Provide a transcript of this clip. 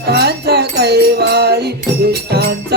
दुष्टांचा कैवारी, दुष्टांचा.